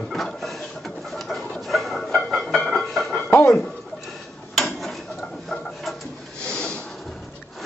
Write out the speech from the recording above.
Hauen!